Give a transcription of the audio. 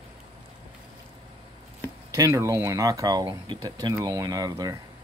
Tenderloin, I call them. Get that tenderloin out of there.